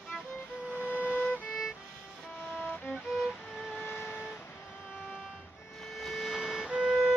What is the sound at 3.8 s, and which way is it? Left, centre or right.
Vehicle, left.